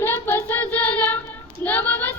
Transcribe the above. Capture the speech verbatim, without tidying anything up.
मंडप सजला नव.